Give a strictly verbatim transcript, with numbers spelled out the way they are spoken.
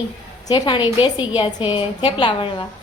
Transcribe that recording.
જેઠાણી બેસી ગયા છે થેપલા વણવા.